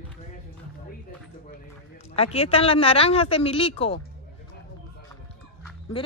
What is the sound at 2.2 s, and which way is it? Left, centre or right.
Speech, centre.